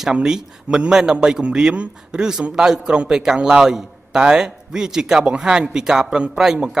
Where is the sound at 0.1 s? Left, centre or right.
Centre.